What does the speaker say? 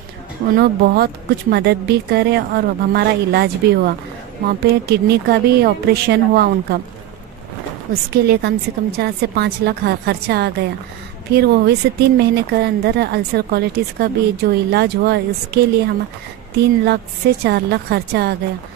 उन्होंने बहुत कुछ मदद भी करे और हमारा इलाज भी हुआ। वहाँ पे किडनी का भी ऑपरेशन हुआ उनका, उसके लिए कम से कम 4 से 5 लाख खर्चा आ गया। फिर वो वैसे 3 महीने के अंदर अल्सर कोलाइटिस का भी जो इलाज हुआ, उसके लिए हम 3 लाख से 4 लाख खर्चा आ गया।